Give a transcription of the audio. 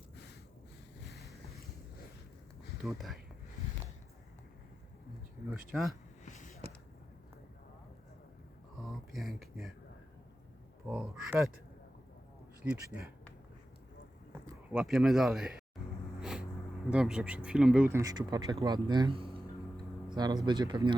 Tutaj. Widzicie gościa? O, pięknie. Poszedł. Ślicznie. Łapiemy dalej. Dobrze, przed chwilą był ten szczupaczek ładny. Zaraz będzie pewnie.